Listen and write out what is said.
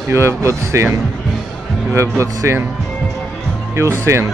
You have got sin. You have got sin. You sinned.